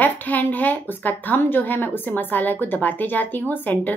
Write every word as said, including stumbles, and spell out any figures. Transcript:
Left hand है उसका thumb जो है मैं उससे मसाला को दबाते जाती हूँ सेंटर।